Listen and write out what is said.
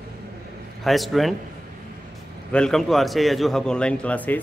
Hi student, welcome to RCI EduHub online classes.